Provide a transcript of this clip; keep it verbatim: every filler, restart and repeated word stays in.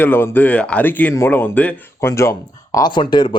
வந்து அறிக்கையின் மூலம் வந்து கொஞ்சம் ஆஃப் பண்ணிட்டே இருப்பார்.